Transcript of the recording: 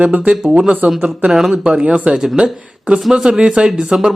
പൂർണ്ണ സംതൃപ്തനാണെന്ന് ഇപ്പോൾ അറിയാൻ സാധിച്ചിട്ടുണ്ട്. ക്രിസ്മസ് റിലീസായി ഡിസംബർ.